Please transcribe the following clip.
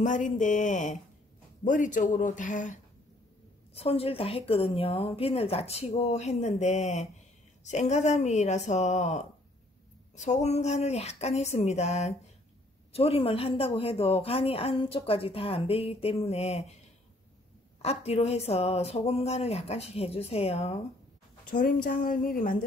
마리인데 머리 쪽으로 다 손질 다 했거든요. 비늘 다 치고 했는데 생가자미라서 소금 간을 약간 했습니다. 조림을 한다고 해도 간이 안쪽까지 다 안 배기 때문에 앞뒤로 해서 소금 간을 약간씩 해주세요. 조림장을 미리 만들.